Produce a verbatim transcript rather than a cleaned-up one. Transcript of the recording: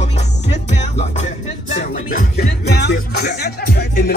Just bounce. Like that. Sound Just bounce for me. like that. Just bounce. That, that's right. In the